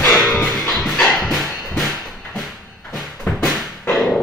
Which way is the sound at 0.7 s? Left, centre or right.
Centre.